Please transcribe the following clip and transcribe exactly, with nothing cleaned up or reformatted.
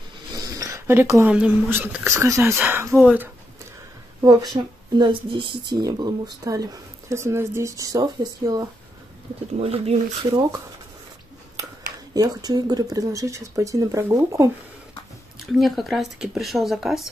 Рекламным, можно так сказать. Вот. В общем, у нас десяти не было, мы встали. Сейчас у нас десять часов, я съела этот мой любимый сырок. Я хочу Игорю предложить сейчас пойти на прогулку. Мне как раз-таки пришел заказ.